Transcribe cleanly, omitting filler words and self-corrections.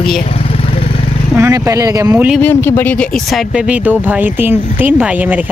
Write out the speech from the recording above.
गई है, उन्होंने पहले लगाया। मूली भी उनकी बड़ी हो गई। इस साइड पे भी दो भाई, तीन भाई है मेरे ख्याल।